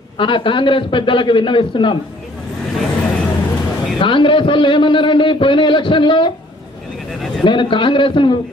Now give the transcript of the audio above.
ఆ కాంగ్రెస్ పెద్దలకు విన్నవిస్తున్నాం. కాంగ్రెస్ వాళ్ళు ఏమన్నారండి పోయిన ఎలక్షన్లో? నేను కాంగ్రెస్